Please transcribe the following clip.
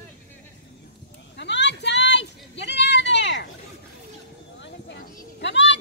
Come on, Ty! Get it out of there! Come on,